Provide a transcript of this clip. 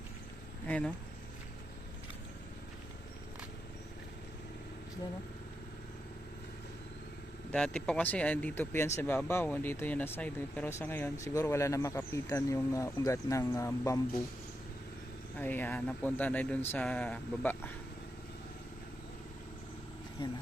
Ayan o. Yan o. Dati pa kasi ay dito pa yan sa babaw, dito yan na side eh. Pero sa ngayon siguro wala na makapitan yung ugat ng bamboo. Ay napunta na dun sa baba. Ayan o.